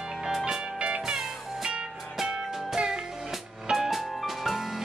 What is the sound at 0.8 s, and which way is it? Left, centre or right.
Music, right.